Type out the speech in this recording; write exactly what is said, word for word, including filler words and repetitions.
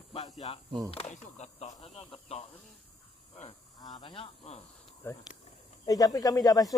Bak siap. Hmm. Esok getak sana, getak sini. Ha, banyak. Ha. Eh, tapi kami dah basuh.